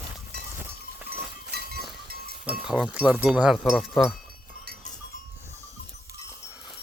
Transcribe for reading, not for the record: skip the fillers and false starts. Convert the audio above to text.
Kalıntılar dolu her tarafta.